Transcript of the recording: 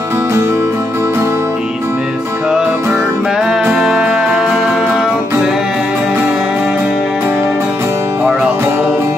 These mist-covered mountains are a whole